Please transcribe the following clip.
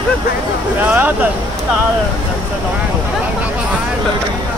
然后要等大家的人生都过。